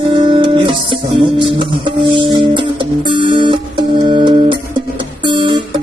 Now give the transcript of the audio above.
Jest samotność.